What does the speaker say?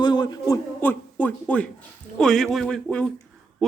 Uy, uy, uy, uy, uy, uy, uy, uy, uy, uy.